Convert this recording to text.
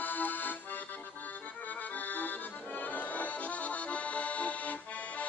(no speech)